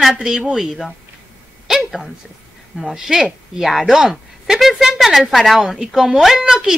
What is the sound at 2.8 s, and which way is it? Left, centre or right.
A woman's voice, centre.